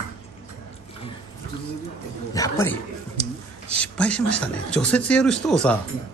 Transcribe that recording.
やっぱり失敗しましたね。除雪やる人をさ。